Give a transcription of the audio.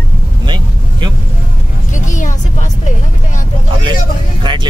नहीं, क्यों? क्योंकि यहाँ से पास पड़ेगा ना बेटा, यहाँ पे। राइट।